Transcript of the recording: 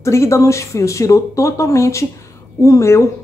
Trida nos fios, tirou totalmente o meu